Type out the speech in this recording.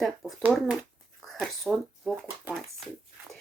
Повторно Херсон в окупації.